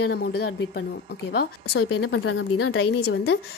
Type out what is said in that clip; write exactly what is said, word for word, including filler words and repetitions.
Amount தான் admit பண்ணுவோம், ஓகேவா? ஸோ இப்போ என்ன பண்ணுறாங்க அப்படின்னா, ட்ரைனேஜ் வந்து.